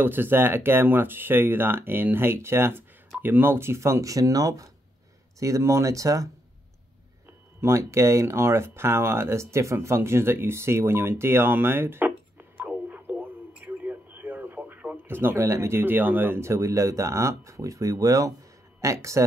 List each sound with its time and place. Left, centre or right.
0.0 s speech: right
5.4 s speech: right
7.6 s speech: right
12.6 s radio: right
18.8 s speech: right